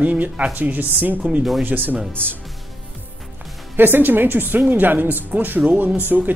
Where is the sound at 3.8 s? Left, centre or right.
Right.